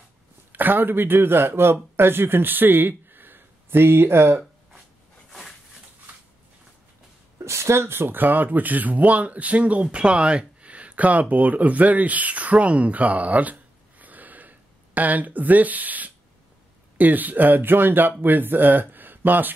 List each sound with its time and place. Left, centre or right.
0.5 s speech: right
7.4 s a sound: right
7.8 s speech: right